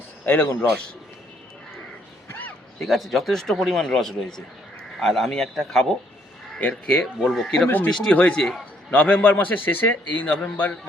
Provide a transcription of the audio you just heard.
এই দেখুন রস, ঠিক আছে, যথেষ্ট পরিমাণ রস রয়েছে। আর আমি একটা খাবো, এর খেয়ে বলবো কীরকম মিষ্টি হয়েছে। নভেম্বর মাসের শেষে, এই নভেম্বর।